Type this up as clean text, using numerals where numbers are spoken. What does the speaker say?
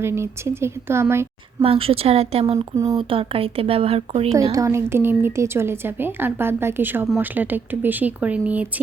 নিচ্ছি, যেহেতু আমি মাংস ছাড়া তেমন কোনো তরকারিতে ব্যবহার করি না, এটা অনেক দিন এমনিতেই চলে যাবে। আর বাদ বাকি সব মশলাটা একটু বেশি করে নিয়েছি।